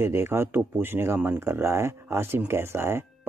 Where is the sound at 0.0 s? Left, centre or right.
Right.